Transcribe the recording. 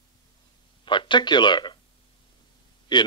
Particular. In